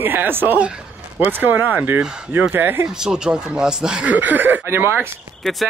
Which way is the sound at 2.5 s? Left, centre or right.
Right.